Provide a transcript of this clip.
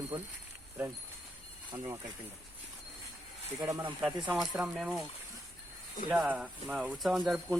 Temple friends, అందరం అక్కడికి వెళ్దాం. ఇక్కడ మనం ప్రతి సంవత్సరం మేము ఇక్కడ మా ఉత్సవం జరుపుకుంటాం.